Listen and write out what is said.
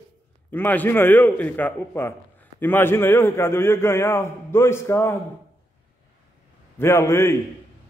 Imagina eu, Ricardo, opa. Imagina eu, Ricardo, eu ia ganhar dois cargos. Vê a lei.